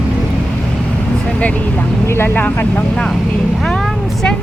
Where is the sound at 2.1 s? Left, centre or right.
Left.